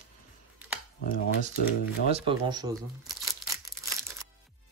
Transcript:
Ouais, il en reste pas grand chose. Hein.